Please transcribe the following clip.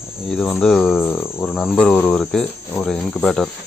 இது வந்து ஒரு நண்பர் ஒருவருக்கு ஒரு இன்குபேட்டர்.